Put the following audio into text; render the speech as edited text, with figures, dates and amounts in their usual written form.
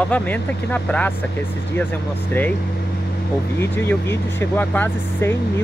Novamente aqui na praça, que esses dias eu mostrei o vídeo e o vídeo chegou a quase 100 mil.